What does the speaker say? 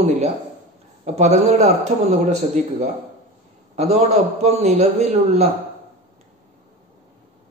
പോകുന്നില്ല. പദങ്ങളുടെ അർത്ഥം ഒന്നുകൂടെ ശ്രദ്ധിക്കുക. അതോടൊപ്പം നിലവിലുള്ള